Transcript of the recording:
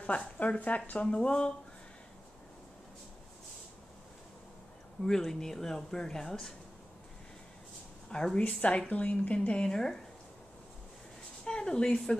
Artifacts on the wall. Really neat little birdhouse. Our recycling container. And a leaf for